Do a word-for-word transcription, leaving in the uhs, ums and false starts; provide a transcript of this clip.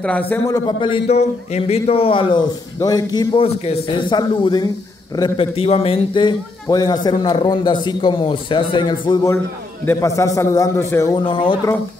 Mientras hacemos los papelitos, invito a los dos equipos que se saluden respectivamente. Pueden hacer una ronda así como se hace en el fútbol, de pasar saludándose unos a otros.